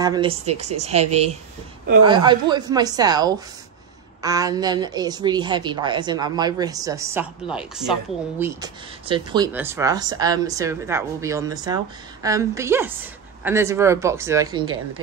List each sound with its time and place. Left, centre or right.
0.0 s a woman's voice: centre